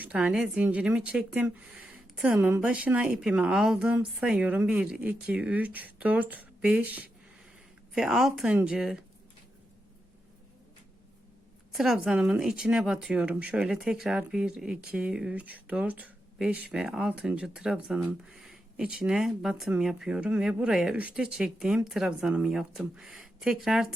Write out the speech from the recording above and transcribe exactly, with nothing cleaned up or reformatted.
Tane zincirimi çektim. Tığımın başına ipimi aldım. Sayıyorum: bir, iki, üç, dört, beş ve altıncı trabzanımın içine batıyorum. Şöyle tekrar bir, iki, üç, dört, beş ve altıncı trabzanın içine batım yapıyorum ve buraya üçte çektiğim trabzanımı yaptım. Tekrar.